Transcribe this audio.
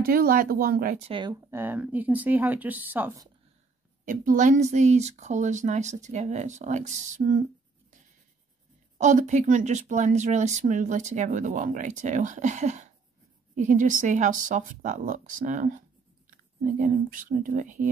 I do like the warm grey too. You can see how it just sort of, it blends these colours nicely together. It's sort of like all the pigment just blends really smoothly together with the warm grey too. You can just see how soft that looks now. And again, I'm just going to do it here.